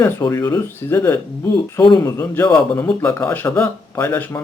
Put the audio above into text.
Soruyoruz. Size de bu sorumuzun cevabını mutlaka aşağıda paylaşmanızı